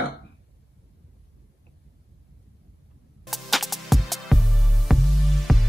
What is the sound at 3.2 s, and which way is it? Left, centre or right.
Music, centre.